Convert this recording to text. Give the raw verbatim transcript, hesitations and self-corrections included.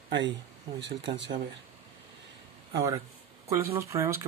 Ahí, ahí se alcanza a ver. Ahora, ¿cuáles son los problemas que